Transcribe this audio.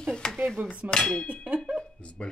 Теперь будем смотреть. С.